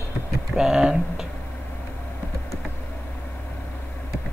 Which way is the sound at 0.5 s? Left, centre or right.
Centre.